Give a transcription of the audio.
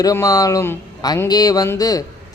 திருமாலும் அங்கே வந்து.